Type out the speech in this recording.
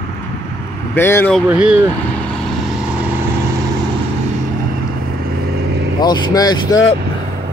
Van over here, all smashed up.